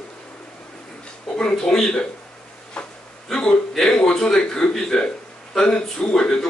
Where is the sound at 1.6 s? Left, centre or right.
Centre.